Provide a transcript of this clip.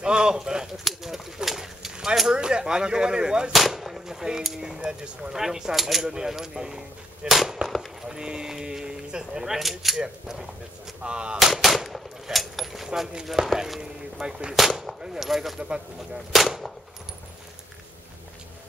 Oh. I heard that. You know what Parang kay ano rin, it was? Kay And that just went on. Yung son-in-law ni ano ni Says Yeah. Ah, okay. Son-in-law ni Mike Feliz. Ganyan, right off the bat, gumagana.